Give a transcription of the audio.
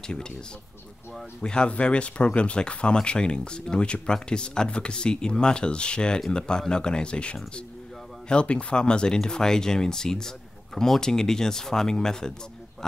Activities. We have various programs like farmer trainings in which we practice advocacy in matters shared in the partner organizations, helping farmers identify genuine seeds, promoting indigenous farming methods.